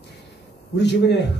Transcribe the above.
우리 주변에.